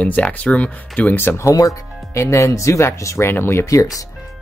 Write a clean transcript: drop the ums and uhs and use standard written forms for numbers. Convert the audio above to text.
In Zach's room doing some homework, and then Zoovak just randomly appears.